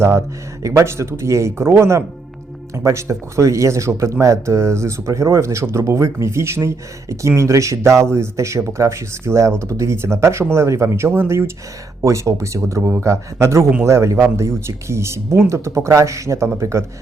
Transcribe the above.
Як бачите, тут є і корона. Як бачите, я знайшов предмет з супергероїв, знайшов дробовик міфічний, який мені, до речі, дали за те, що я покращив свій левел. Тобто дивіться, на першому левелі вам нічого не дають. Ось опис його дробовика. На другому левелі вам дають якийсь бун, тобто покращення, там, наприклад,